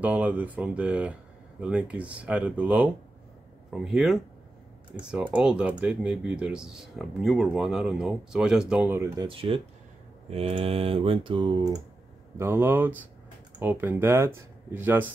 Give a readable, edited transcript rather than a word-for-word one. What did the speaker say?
Download it from the link is added below from here. It's an old update, maybe there's a newer one, I don't know. So I just downloaded that shit and went to downloads, open that. It's just